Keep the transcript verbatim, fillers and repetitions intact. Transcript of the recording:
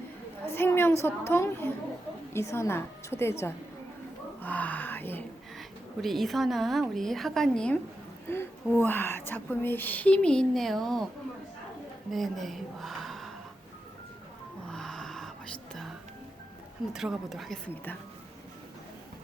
생명소통 이선아 초대전. 와, 예. 우리 이선아 우리 화가님. 우와, 작품에 힘이 있네요. 네네. 와, 와, 멋있다. 한번 들어가 보도록 하겠습니다.